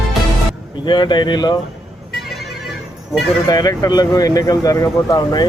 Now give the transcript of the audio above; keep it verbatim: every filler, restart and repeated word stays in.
విజయ డైరీలో ముగ్గురు డైరెక్టర్లకు ఎన్నికలు జరగబోతా ఉన్నాయి.